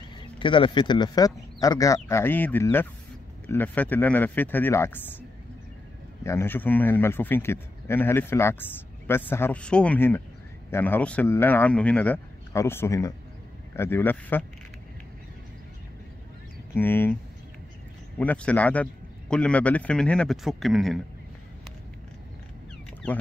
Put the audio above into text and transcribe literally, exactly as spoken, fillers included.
كده لفيت اللفات، ارجع أعيد اللف، اللفات اللي أنا لفيتها دي العكس، يعني هشوف هم الملفوفين كده، أنا هلف العكس بس هرصهم هنا، يعني هرص اللي أنا عامله هنا ده هرصه هنا. ادي لفة، اتنين، ونفس العدد، كل ما بلف من هنا بتفك من هنا.